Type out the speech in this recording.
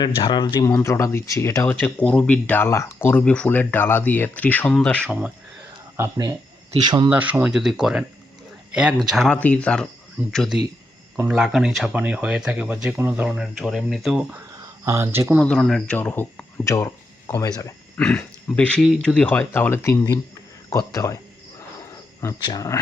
ঝাড়ার যে মন্ত্রটা দিচ্ছি এটা হচ্ছে করবীর ডালা, করবী ফুলের ডালা দিয়ে ত্রিসন্ধ্যার সময়, আপনি ত্রিসন্ধ্যার সময় যদি করেন, এক ঝাড়াতেই তার যদি কোনো লাগানি ছাপানি হয়ে থাকে বা যে কোনো ধরনের জ্বর, এমনিতেও যে কোনো ধরনের জ্বর হোক, জ্বর কমে যাবে। বেশি যদি হয় তাহলে 3 দিন করতে হয়। আচ্ছা।